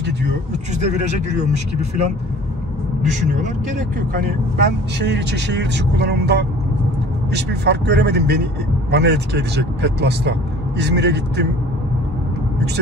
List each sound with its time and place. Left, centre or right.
4.1 s speech: right